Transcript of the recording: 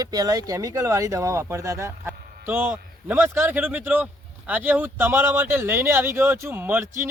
પહેલાં એ કેમિકલવાળી દવા વાપરતા હતા. તો નમસ્કાર ખેડૂત મિત્રો, આજે હું તમારા માટે લઈને આવી ગયો છું મરચીની.